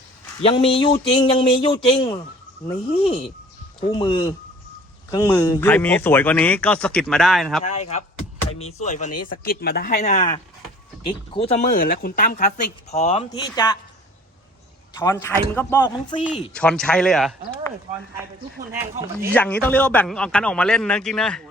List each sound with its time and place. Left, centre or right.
0.4 s speech: centre
3.8 s speech: centre
7.6 s speech: centre
14.9 s speech: centre
18.7 s speech: centre